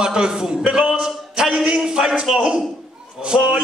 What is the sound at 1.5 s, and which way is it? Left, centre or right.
Speech, right.